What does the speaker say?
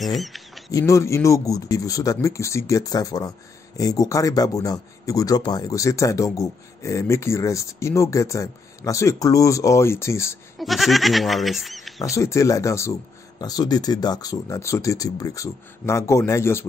E no good if you so that make you still get time for am. And e go carry Bible now, e go drop am, e go say time don go, make e rest. E no get time. Na so e close all e things. E say e wan rest. Na so e take lie down so. Na so day take dark so. Na so day take break so. Na God na just.